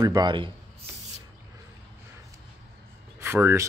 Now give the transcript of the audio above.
Everybody for your